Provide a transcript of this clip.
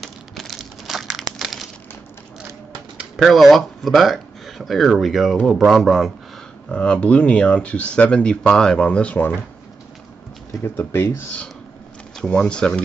Parallel off the back. There we go. A little Bron Bron. Blue neon to 75 on this one. To get the base to 175.